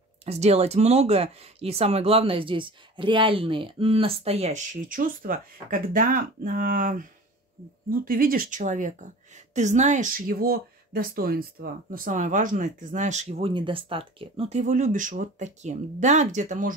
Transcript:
Сделать многое. И самое главное здесь реальные, настоящие чувства, когда ну, ты видишь человека, ты знаешь его достоинства, но самое важное, ты знаешь его недостатки. Но ты его любишь вот таким. Да, где-то, может